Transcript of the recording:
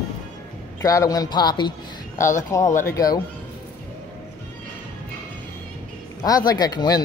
Try to win Poppy out of the claw, let it go. I think I can win.